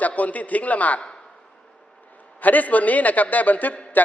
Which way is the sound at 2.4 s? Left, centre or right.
Left.